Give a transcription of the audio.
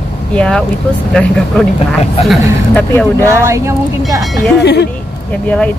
Ya itu sebenarnya nggak perlu dibahas sih. Tapi ya udah. Melawainya mungkin, Kak. Iya, jadi ya biarlah.